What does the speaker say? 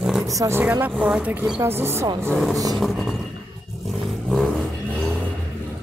Só chegar na porta aqui por causa do som, gente.